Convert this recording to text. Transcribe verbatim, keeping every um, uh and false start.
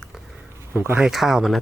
ผมก็ให้ข้าวมันนะ